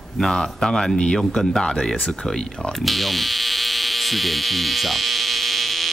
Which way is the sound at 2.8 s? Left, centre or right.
Centre.